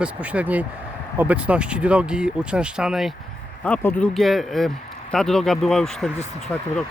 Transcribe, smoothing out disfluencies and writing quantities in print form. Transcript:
Bezpośredniej obecności drogi uczęszczanej, a po drugie ta droga była już w 1944 roku.